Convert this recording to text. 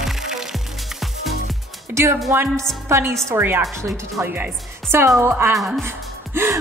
I do have one funny story actually to tell you guys. So,